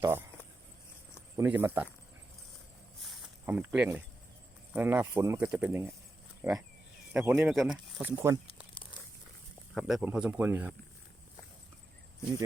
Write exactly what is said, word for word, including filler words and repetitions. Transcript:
ต่อ พรุ่งนี้จะมาตัด เอามันเกลี้ยงเลย แล้วหน้าฝนมันก็จะเป็นอย่างเงี้ยเห็นไหมได้ผลนี่เหมือนกันนะพอสมควร ครับได้ผลพอสมควรอยู่ครับ นี่